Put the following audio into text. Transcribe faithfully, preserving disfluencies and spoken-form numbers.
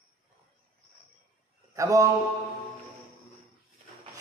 এবং।